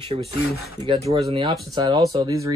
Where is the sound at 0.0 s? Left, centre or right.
Right.